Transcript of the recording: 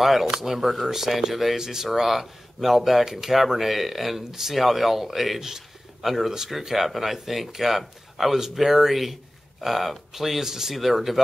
Varietals, Lemberger, Sangiovese, Syrah, Malbec, and Cabernet, and see how they all aged under the screw cap. And I think I was very pleased to see they were